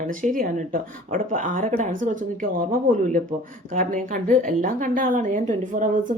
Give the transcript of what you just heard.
ശരിയാണ് കേട്ടോ. അവിടെ ഇപ്പോൾ ആരൊക്കെ ഡാൻസ് കളിച്ചെന്ന് എനിക്ക് ഓർമ്മ പോലും ഇല്ല ഇപ്പോൾ. കാരണം ഞാൻ എല്ലാം കണ്ട ആളാണ്. ഞാൻ 24 അവേഴ്സും.